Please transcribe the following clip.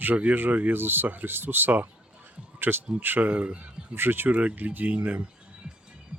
Że wierzę w Jezusa Chrystusa, uczestniczę w życiu religijnym.